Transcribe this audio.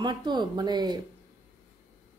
আমার তো মানে।